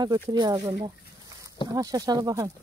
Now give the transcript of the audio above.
Götürüyor ağzında. Aha şaşalı bakın.